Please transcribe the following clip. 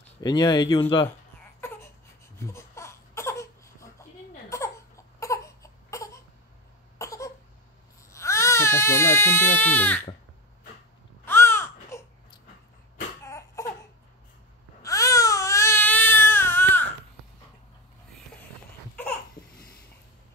애니야, 애기 운다. 다시 너나 캠핑하시면 되니까.